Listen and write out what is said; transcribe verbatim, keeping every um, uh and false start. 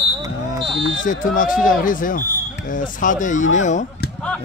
에, 지금 일 세트 막 시작을 해서요. 사 대 이네요.